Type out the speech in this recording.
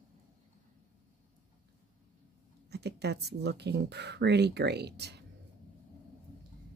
I think that's looking pretty great.